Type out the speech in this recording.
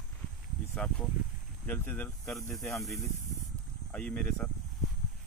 इस सांप को जल्द से जल्द कर देते हैं हम रिलीज। आइए मेरे साथ।